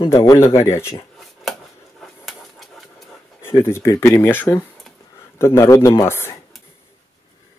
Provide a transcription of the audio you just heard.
Довольно горячий. Все это теперь перемешиваем до однородной массы.